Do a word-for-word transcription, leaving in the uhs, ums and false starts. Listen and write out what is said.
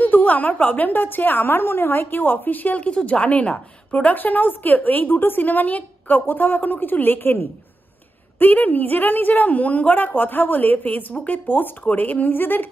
কিন্তু আমার প্রবলেমটা হচ্ছে, আমার মনে হয় কেউ অফিসিয়াল কিছু জানে না। প্রোডাকশন হাউস এই দুটো সিনেমা নিয়ে কোথাও এখনো কিছু লেখেনি। তো এরা নিজেরা নিজেরা মন গড়া কথা বলে ফেসবুকে পোস্ট করে নিজেদের।